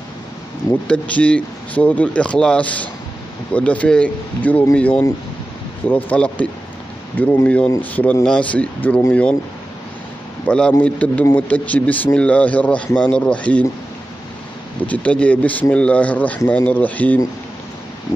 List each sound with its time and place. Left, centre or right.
0.8 s a man's voice: centre
10.4 s a man's voice: centre
14.9 s a man's voice: centre